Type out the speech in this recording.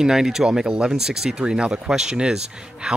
92, I'll make 1163. Now the question is, how